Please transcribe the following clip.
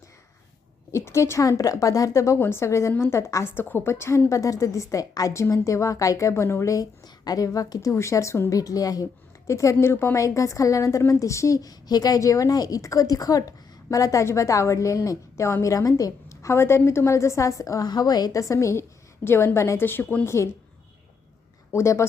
इतके छान पदार्थ बघून सगळेजण म्हणतात, आज तर खूपच छान पदार्थ दिसत आहे. आजी म्हणते, वा, काय काय बनवले, अरे वा, किती हुशार सून भेटली आहे. तितक्यात निरुपमा एक घास खाल्ल्यानंतर म्हणते, शी, हे काय जेवण आहे, इतकं तिखट, मला तर अजिबात आवडलेलं नाही. तेव्हा मीरा म्हणते, हवं तर मी तुम्हाला जसं हवं आहे तसं मी जेवण बनायचं शिकून घेईल उद्यापासून.